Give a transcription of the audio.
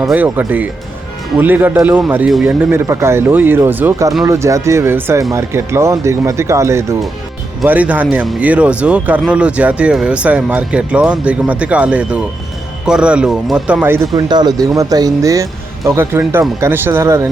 81. ఉల్లిగడ్డలు మరియు ఎండుమిరపకాయలు ఈరోజు కర్నూలు జాతీయ వ్యవసాయ మార్కెట్లో దిగుమతి కాలేదు. వరి ధాన్యం ఈరోజు కర్నూలు జాతీయ వ్యవసాయ మార్కెట్లో దిగుమతి కాలేదు. కొర్రలు మొత్తం 5 క్వింటాలు దిగుమతి అయింది. ఒక క్వింటం కనిష్ట ధర.